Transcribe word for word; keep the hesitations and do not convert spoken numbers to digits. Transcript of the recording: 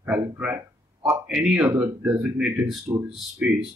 pallet rack, or any other designated storage space.